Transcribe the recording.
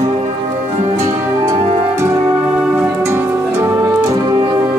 (no speech)